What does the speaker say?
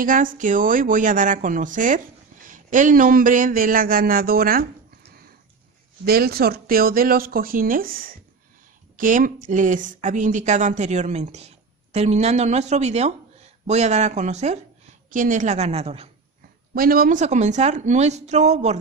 Amigas, que hoy voy a dar a conocer el nombre de la ganadora del sorteo de los cojines que les había indicado anteriormente. Terminando nuestro video, voy a dar a conocer quién es la ganadora. Bueno, vamos a comenzar nuestro bordado.